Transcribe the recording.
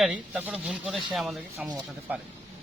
তারপরে ভুল করে সে আমাদেরকে কামড় বসাতে পারে।